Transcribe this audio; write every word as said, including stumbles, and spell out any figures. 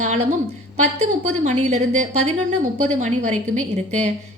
காலமும் பத்து முப்பது மணியிலிருந்து பதினொன்று முப்பது மணி வரைக்குமே இருக்கு.